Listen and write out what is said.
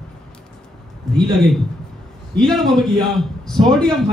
ඊළඟ එක. ඊළඟ මම ගියා සෝඩියම්.